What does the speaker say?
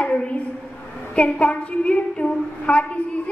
Calories can contribute to heart diseases.